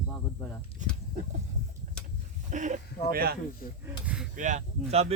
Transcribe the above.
Pagod pala. Kuya, sabi.